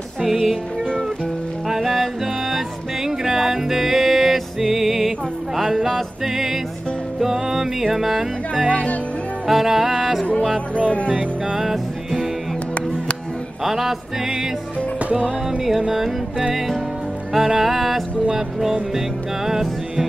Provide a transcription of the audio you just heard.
Si, a las dos me engrandesi, a las tres con mi amante, a las cuatro me casé. A las tres con mi amante, a las cuatro me casé.